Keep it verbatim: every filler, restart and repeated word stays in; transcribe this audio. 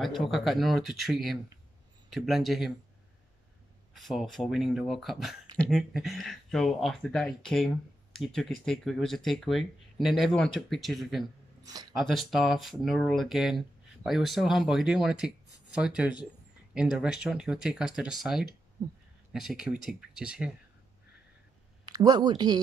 I told Kakak Nurul to treat him, to belanja him for for winning the World Cup. So after that, he came. He took his takeaway. It was a takeaway, and then everyone took pictures with him. Other staff, Nurul again. But he was so humble. He didn't want to take photos in the restaurant. He would take us to the side and say, "Can we take pictures here?" What would he?